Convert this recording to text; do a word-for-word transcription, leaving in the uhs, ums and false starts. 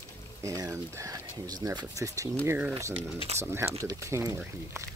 And he was in there for fifteen years, and then something happened to the king where he